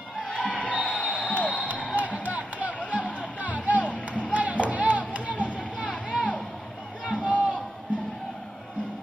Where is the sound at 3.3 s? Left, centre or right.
Right.